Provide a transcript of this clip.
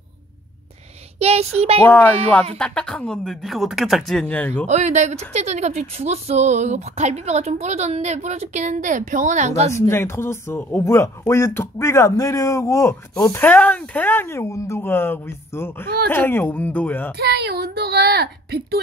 예, 씨발. 와, 이거 아주 딱딱한 건데 니가 어떻게 착지했냐 이거? 어이, 나 이거 착지했더니 갑자기 죽었어. 이거 갈비뼈가 좀 부러졌는데, 부러졌긴 했는데 병원에 안 가도 나 심장이 터졌어. 어, 뭐야? 얘 독비가 안 내려오고, 태양의 온도가 하고 있어. 태양의 온도야. 태양의 온도가 100도.